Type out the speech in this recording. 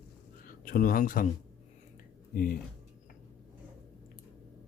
저는 항상 이